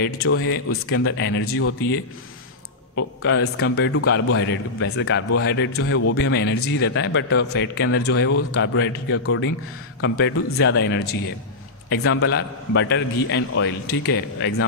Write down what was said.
जो है उसके अंदर एनर्जी होती है as compare to carbohydrate. वैसे कार्बोहाइड्रेट जो है वो भी हमें एनर्जी ही देता है, बट फैट के अंदर जो है वो कार्बोहाइड्रेट के according compare to ज़्यादा एनर्जी है। Example are butter, ghee and oil, ठीक है।